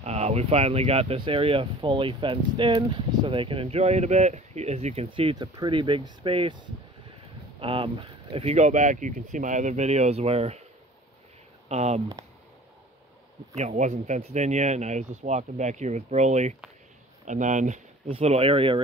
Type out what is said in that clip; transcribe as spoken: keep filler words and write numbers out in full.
Uh, we finally got this area fully fenced in so they can enjoy it a bit. As you can see, it's a pretty big space. Um, if you go back, you can see my other videos where, um, you know, it wasn't fenced in yet, and I was just walking back here with Broly. And then this little area